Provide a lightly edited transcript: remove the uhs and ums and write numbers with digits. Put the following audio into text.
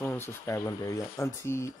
Subscribe on there, your auntie.